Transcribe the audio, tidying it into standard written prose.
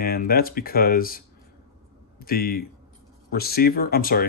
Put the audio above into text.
And that's because the receiver, I'm sorry,